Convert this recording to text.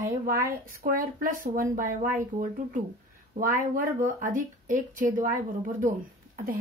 आहे y square plus 1 by y equal to 2, y वर्ग अधिक 1 छेद वाय बरोबर 2. आता.